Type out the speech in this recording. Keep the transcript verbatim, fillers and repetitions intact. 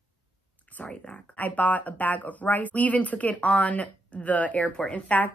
Sorry, Zach. I bought a bag of rice. We even took it on the airport. In fact,